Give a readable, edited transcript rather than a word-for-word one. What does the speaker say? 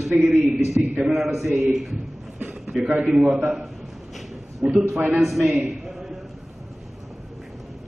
Krishnagiri district Tamil Nadu से एक डकैती हुआ था। मुथूट फाइनेंस में।